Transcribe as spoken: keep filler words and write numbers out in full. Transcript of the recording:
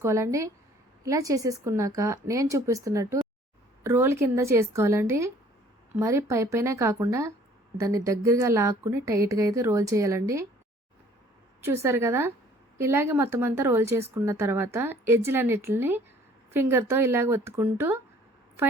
చేసుకోవాలండి. ఇలా చేసేసుకున్నాక నేను చూపిస్తున్నట్టు రోల్ కింద చేసుకోవాలండి. మరి పై పైనే కాకుండా దాన్ని దగ్గరగా లాక్కుని టైట్గా అయితే రోల్ చేయాలండి. చూసారు కదా, ఇలాగే మొత్తం అంతా రోల్ చేసుకున్న తర్వాత ఎడ్జ్లన్నిటిని ఫింగర్తో ఇలాగ ఒత్తుకుంటూ.